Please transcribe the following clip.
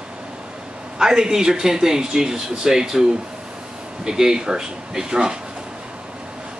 I think these are 10 things Jesus would say to a gay person, a drunk.